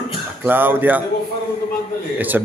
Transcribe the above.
a Claudia. Devo fare una domanda a Leo. E.